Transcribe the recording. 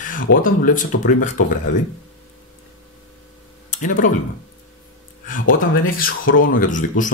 Όταν δουλεύεις από το πρωί μέχρι το βράδυ, είναι πρόβλημα. Όταν δεν έχεις χρόνο για τους δικούς σου